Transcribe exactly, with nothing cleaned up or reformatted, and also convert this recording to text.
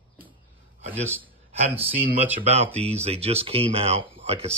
I just hadn't seen much about these. They just came out. Like I